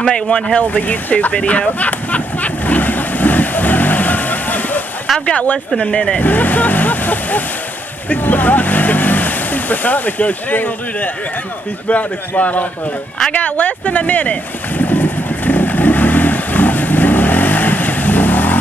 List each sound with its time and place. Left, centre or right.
0.0 s speech: centre
0.6 s speech: left
1.8 s vehicle: left
5.2 s speech: left
6.1 s vehicle: left
8.1 s speech: left
13.3 s boat: left